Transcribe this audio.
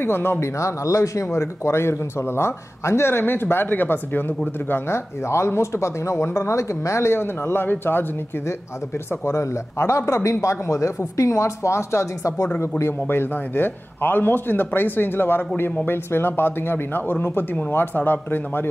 வந்தோம் அப்படின்னா நல்ல விஷயம் இருக்குது, குறையும் இருக்குன்னு சொல்லலாம். 5000 mAh battery capacity வந்து கொடுத்துருக்காங்க. இது ஆல்மோஸ்ட் பார்த்தீங்கன்னா ஒன்றரை நாளைக்கு மேலேயே வந்து நல்லாவே சார்ஜ் நிற்குது, அது பெருசாக குறை இல்லை. அடாப்டர் அப்படின்னு பார்க்கும்போது 15 watts fast charging support இருக்கக்கூடிய மொபைல் தான் இது. ஆல்மோஸ்ட் இந்த ப்ரைஸ் ரேஞ்சில் வரக்கூடிய மொபைல்ஸ்லாம் பார்த்தீங்க அப்படின்னா ஒரு 33 வாட்ஸ் அடாப்டர் இந்த மாதிரி.